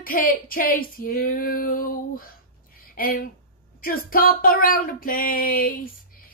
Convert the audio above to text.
Chase you and just pop around the place.